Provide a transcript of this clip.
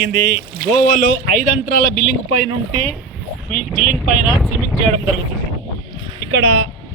గోవాలో 5 అంతరాల బిల్డింగ్ పై నుండి బిల్డింగ్ పైన స్విమ్మింగ్ చేయడం జరుగుతుంది. ఇక్కడ.